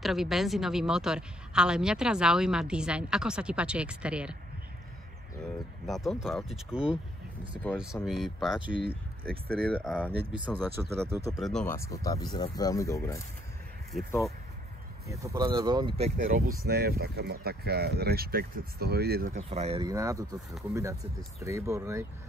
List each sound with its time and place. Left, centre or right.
0.0 s a woman's voice: centre
5.9 s a woman's voice: centre
9.3 s speech: right
9.7 s a woman's voice: centre
10.8 s speech: centre
11.3 s speech: centre
13.9 s a woman's voice: centre
15.0 s speech: centre
16.5 s speech: right; by 22.0 s centre